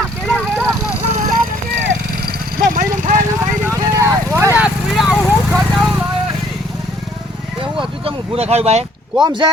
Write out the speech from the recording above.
એવું હતું, ચમ ઊભું રખાયું ભાઈ? કોમ છે.